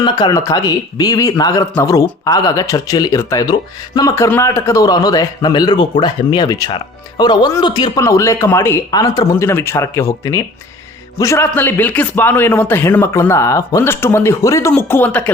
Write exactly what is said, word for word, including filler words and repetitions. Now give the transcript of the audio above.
ಕಾರಣಕ್ಕಾಗಿ B V Nagaratna ಅವರು ಆಗಾಗ ಚರ್ಚೆಯಲ್ಲಿ ಇರ್ತಾ ಇದ್ರು. ನಮ್ಮ ಕರ್ನಾಟಕದವರು ಅನ್ನೋದೇ ನಮ್ಮೆಲ್ಲರಿಗೂ ಕೂಡ ಹೆಮ್ಮೆಯ ವಿಚಾರ. ಅವರ ಒಂದು ತೀರ್ಪನ್ನು ಉಲ್ಲೇಖ ಮಾಡಿ ಆನಂತರ ಮುಂದಿನ ವಿಚಾರಕ್ಕೆ ಹೋಗ್ತೀನಿ. ಗುಜರಾತ್ನಲ್ಲಿ ಬಿಲ್ಕಿಸ್ ಬಾನು ಎನ್ನುವಂಥ ಹೆಣ್ಮಕ್ಳನ್ನ ಒಂದಷ್ಟು ಮಂದಿ ಹುರಿದು ಮುಕ್ಕುವಂತ.